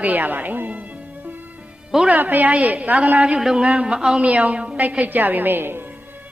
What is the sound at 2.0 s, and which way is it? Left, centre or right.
A woman's voice, right.